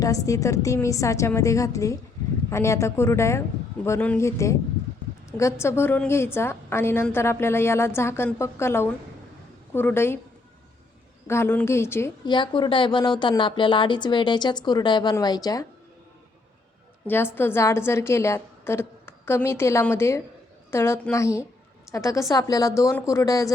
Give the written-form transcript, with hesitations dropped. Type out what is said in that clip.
असती तर ती मी साच्यामध्ये घातली आणि आता कुरडया बनवून घेते. गच्च भरून घ्यायचा आणि नंतर आपल्याला याला झाकण पक्क लावून कुरडई घालून घ्यायची. या कुरडया बनवताना आपल्याला अडीच वेड्याच्याच कुरडया बनवायच्या. जास्त जाड जर केल्या तर कमी तेलामध्ये तळत नाही. आता कसं आपल्याला दोन कुरडया जर